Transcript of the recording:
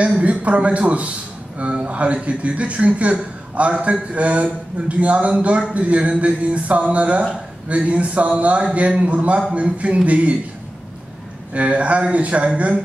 En büyük Prometheus hareketiydi. Çünkü artık dünyanın dört bir yerinde insanlara ve insanlığa gem vurmak mümkün değil. Her geçen gün.